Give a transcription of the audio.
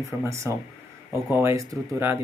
Informação, o qual é estruturado.